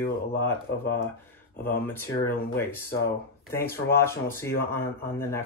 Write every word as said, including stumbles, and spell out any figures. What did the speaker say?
A lot of, uh, of uh, material and waste. So thanks for watching. We'll see you on, on the next.